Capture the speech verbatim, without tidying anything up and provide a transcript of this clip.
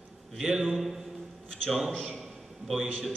Wielu wciąż boi się.